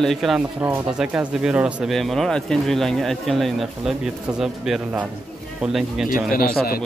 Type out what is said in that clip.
Ekranni qirg'og'ida zakazni beraverasizlar bemalol, aytgan joylarga aytganlaringday qilib yetkazib beriladi. Qo'ldan kelgancha mana ko'rsatib.